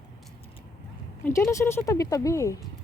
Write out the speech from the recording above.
Andiyan na sila sa tabi-tabi eh.